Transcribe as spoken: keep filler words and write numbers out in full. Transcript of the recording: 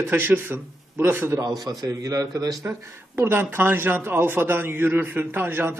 Taşırsın. Burasıdır alfa sevgili arkadaşlar. Buradan tanjant alfadan yürürsün. Tanjant.